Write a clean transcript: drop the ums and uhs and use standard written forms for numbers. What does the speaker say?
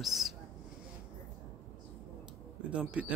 We don't pick them.